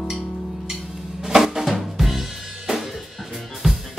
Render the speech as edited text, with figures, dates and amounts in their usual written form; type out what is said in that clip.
(no speech)